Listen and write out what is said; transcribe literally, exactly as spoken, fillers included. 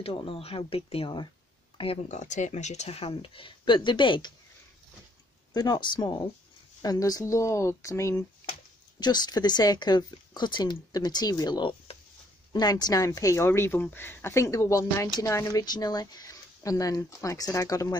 Don't know how big they are. I haven't got a tape measure to hand, but they're big. They're not small, and there's loads. I mean, just for the sake of cutting the material up, ninety-nine p, or even, I think they were one ninety-nine originally, and then, like I said, I got them when